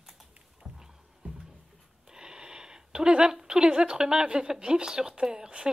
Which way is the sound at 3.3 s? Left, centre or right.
Right.